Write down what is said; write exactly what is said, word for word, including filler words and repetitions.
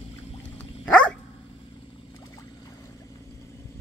(no speech)